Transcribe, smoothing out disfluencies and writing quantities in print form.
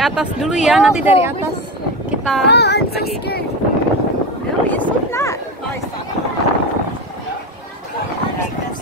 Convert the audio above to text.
Atas dulu ya, nanti dari atas kita lagi. No, it's not.